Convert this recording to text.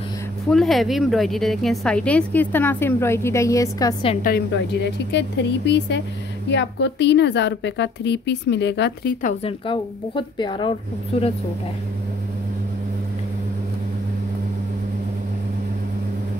Full heavy embroidery है। देखें साइडें इसकी इस तरह से एम्ब्रॉयडरी है, ये इसका सेंटर एम्ब्रॉयडरी है, ठीक है। 3 पीस है, ये आपको 3000 रुपये का 3 पीस मिलेगा, 3000 का। बहुत प्यारा और खूबसूरत सूट है।